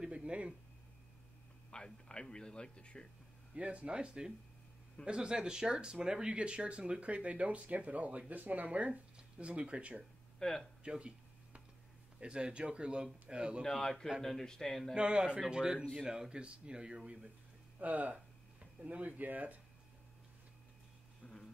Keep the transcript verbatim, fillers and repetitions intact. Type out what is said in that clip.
Big name. I I really like this shirt. Yeah, it's nice, dude. That's what I'm saying. The shirts, whenever you get shirts in Loot Crate, they don't skimp at all. Like this one I'm wearing, this is a Loot Crate shirt. Yeah. Jokey. It's a Joker Lo- uh, Loki. No, I couldn't hybrid. understand that. from the No, no, I figured you didn't, words. you know, because, you know, you're a weeaboo. Uh, and then we've got Mm-hmm.